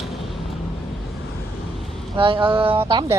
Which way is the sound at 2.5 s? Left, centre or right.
Centre.